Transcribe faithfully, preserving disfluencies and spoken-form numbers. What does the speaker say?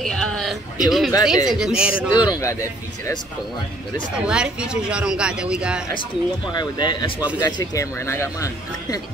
Uh, Yeah, we don't got that. We Samsung just added on. still don't got that feature. That's cool. But it's cool. A lot of features y'all don't got that we got. That's cool. I'm alright with that. That's why we got your camera and I got mine.